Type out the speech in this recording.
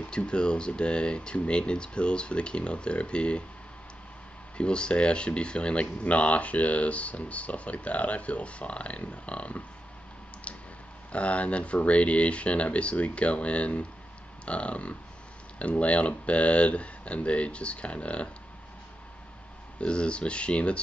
2 pills a day, 2 maintenance pills for the chemotherapy. People say I should be feeling like nauseous and stuff like that. I feel fine. And then for radiation, I basically go in and lay on a bed, and they just kind of, there's this machine that's